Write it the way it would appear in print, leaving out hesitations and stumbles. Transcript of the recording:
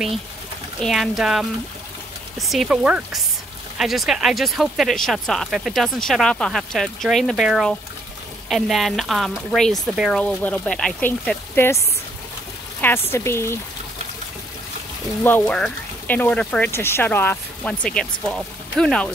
Me and see if it works. I just hope that it shuts off. If it doesn't shut off, I'll have to drain the barrel and then raise the barrel a little bit. I think that this has to be lower in order for it to shut off once it gets full. Who knows?